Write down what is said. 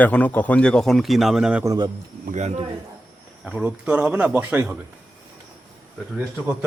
এখনো কখন যে কখন কি নামে নামে কোনো গ্যারান্টি নেই। এখন রোদ তো আর হবে না, বর্ষাই হবে, তো একটু রেস্টও করতে।